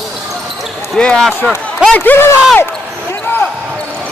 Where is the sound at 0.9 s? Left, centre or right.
Centre.